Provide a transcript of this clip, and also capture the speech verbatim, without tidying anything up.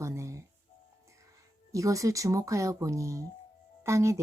거늘 이것을 주목하여 보니 땅에.